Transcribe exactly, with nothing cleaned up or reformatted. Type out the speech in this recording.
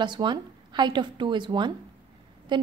Plus one, height of two is one. Then